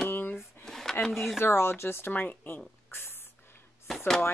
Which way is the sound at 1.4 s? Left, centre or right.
Left.